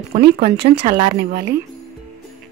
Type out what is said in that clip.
కొంచెం చల్లారనివ్వాలి.